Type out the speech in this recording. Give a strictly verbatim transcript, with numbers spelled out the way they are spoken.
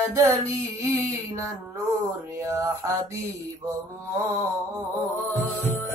دليل النور يا حبيب الله.